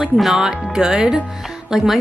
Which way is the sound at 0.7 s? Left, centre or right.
Centre.